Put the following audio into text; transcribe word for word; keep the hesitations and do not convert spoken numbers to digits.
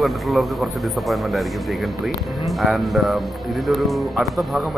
കണ്ടിട്ടുള്ളവർക്ക് കുറച്ച് ഡിസപ്പോയിന്റ്മെന്റ് ആയിരിക്കും taken three. And ഇതിന്റെ ഒരു അടുത്ത ഭാഗം.